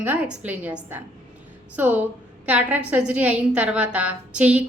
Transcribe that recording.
Explain చేస్తాను. So cataract surgery అయిన తర్వాత చెయ్యి.